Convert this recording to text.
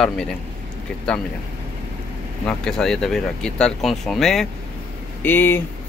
Miren, aquí está, miren. Unas quesadillas de birria. Aquí está el consomé y